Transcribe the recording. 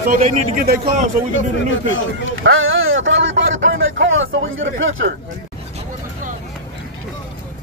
So they need to get their car so we can do the new picture. Hey, if everybody bring their car so we can get a picture.